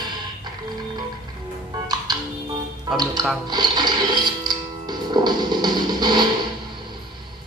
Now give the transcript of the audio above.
Âm lượng tăng.